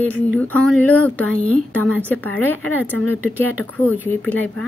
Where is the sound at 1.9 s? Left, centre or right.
Centre.